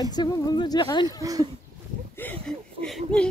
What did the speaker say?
Çima bunu can.